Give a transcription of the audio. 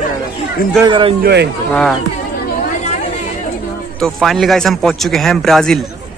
Enjoy करो, enjoy. हाँ तो फाइनली गाइस हम पहुंच चुके हैं ब्राज़ील।